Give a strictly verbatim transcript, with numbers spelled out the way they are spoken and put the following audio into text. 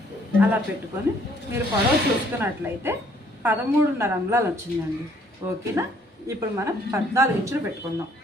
అలా పెట్టుకొని మీరు పొడవు చూసుకున్నట్లయితే పదమూడున్నర అంగుళాలు వచ్చిందండి. ఓకేనా? ఇప్పుడు మనం పద్నాలుగు ఇంచులు పెట్టుకుందాం.